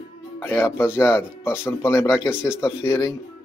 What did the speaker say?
Aí, rapaziada, passando pra lembrar que é sexta-feira, hein?